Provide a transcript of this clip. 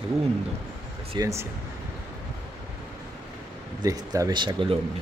II, presidencia de esta bella Colombia.